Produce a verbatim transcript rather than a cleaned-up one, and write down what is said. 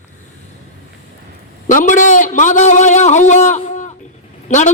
നമ്മുടെ മാതാവായ ഹൗവ നട.